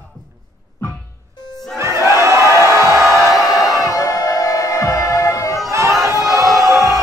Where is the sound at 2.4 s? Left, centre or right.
Left.